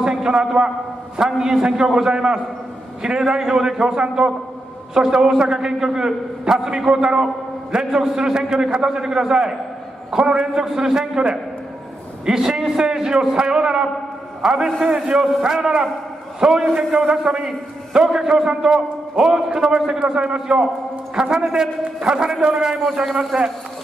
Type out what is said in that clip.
選挙の後は参議院選挙がございます。比例代表で共産党、そして大阪選挙区辰巳孝太郎、連続する選挙で勝たせてください。この連続する選挙で維新政治をさようなら、安倍政治をさよなら、そういう結果を出すために、どうか共産党大きく伸ばしてくださいますよう、重ねて重ねてお願い申し上げまして。